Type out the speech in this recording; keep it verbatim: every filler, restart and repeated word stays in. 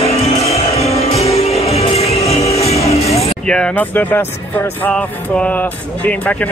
Yeah, not the best first half, uh, being back in.